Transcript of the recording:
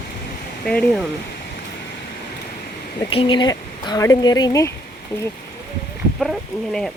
പേടി തോന്നുന്നു. ഇതൊക്കെ ഇങ്ങനെ കാടും കയറി ഇനി ഈ അപ്പുറം ഇങ്ങനെ.